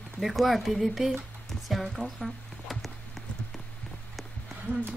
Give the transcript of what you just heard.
De quoi, un PVP? C'est un contre un.